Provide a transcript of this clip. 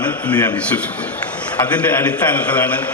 എന്ന് ഞാൻ വിശ്വസിക്കുന്നു. അതിന്റെ അടിസ്ഥാനത്തിലാണ്.